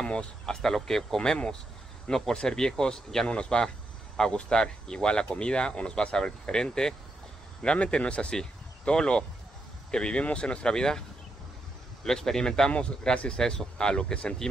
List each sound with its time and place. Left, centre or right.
0.0 s speech: left
7.6 s speech: left